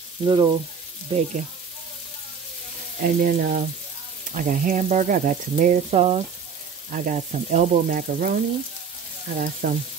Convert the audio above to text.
Little bacon. And then I got hamburger, I got tomato sauce, I got some elbow macaroni, I got some